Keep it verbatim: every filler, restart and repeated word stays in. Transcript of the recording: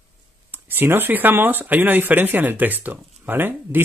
Si nos fijamos, hay una diferencia en el texto, ¿vale?